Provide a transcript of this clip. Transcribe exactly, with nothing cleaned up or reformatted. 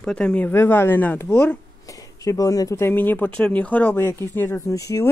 Potem je wywalę na dwór, żeby one tutaj mi niepotrzebnie choroby jakieś nie roznosiły.